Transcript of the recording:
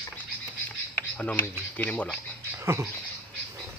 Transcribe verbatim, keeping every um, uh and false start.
พนมมันกินได้หมดหรอก